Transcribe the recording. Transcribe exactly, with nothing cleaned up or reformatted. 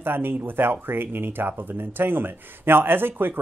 I need without creating any type of an entanglement. Now, as a quick